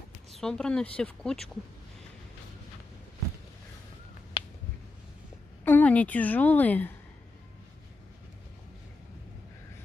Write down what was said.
Собраны все в кучку. О, они тяжелые.